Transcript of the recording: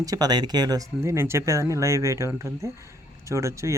నుంచి 15 కేజీలు వస్తుంది. నేను చెప్పేదాన్ని లైవ్ వెయిట్ ఉంటుంది. చూడొచ్చు.